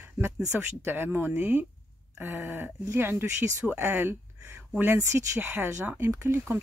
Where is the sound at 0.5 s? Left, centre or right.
Right.